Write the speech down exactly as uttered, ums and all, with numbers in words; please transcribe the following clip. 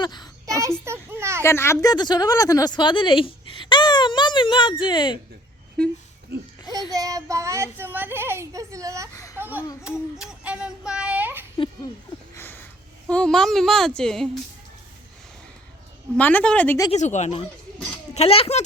টাইস তো নাই। কেন আজকে তো ছোটবেলা তো না ছোঁয়া দিলেই হ্যাঁ মামি মাছে। এই যে বাবা তোমাদের এই করছিল না, এমন মায়ে। ও মাম্মি মা আছে, মানে তো ওরা দিক দিয়ে কিছু করে না, খালি একমাত্র।